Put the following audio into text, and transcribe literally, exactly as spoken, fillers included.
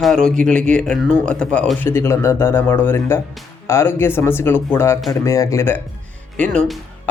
ರೋಗಿಗಳಿಗೆ ಹಣ್ಣು ಅಥವಾ ಔಷಧಿಗಳನ್ನು ದಾನ ಮಾಡುವುದರಿಂದ ಆರೋಗ್ಯ ಸಮಸ್ಯೆಗಳು ಕೂಡ ಕಡಿಮೆಯಾಗಲಿದೆ. ಇನ್ನು.